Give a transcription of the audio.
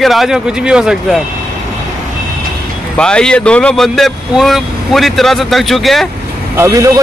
के राज में कुछ भी हो सकता है भाई। ये दोनों बंदे पूरी तरह से थक चुके हैं। अभी लोगों।